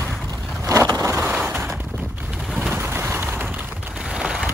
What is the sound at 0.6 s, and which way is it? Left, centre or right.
Vehicle, right.